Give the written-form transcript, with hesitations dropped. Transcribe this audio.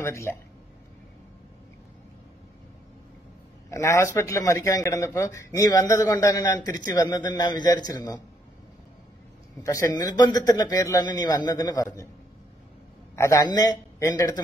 വരില്ല. ഞാൻ ഹോസ്പിറ്റലിൽ മരിക്കാൻ കിടന്നപ്പോ നീ വന്നത് കൊണ്ടാണ് ഞാൻ തിരിച്ചു വന്നതെന്ന് ഞാൻ വിചാരിച്ചിരുന്നു. പക്ഷെ നിർബന്ധത്തിന്റെ പേരിലാണ് നീ വന്നതെന്ന് പറഞ്ഞു. അത് അന്നേ എന്റെ അടുത്ത്.